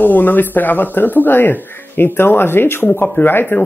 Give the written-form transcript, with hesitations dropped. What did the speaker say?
não esperava tanto ganha. Então a gente como copywriter não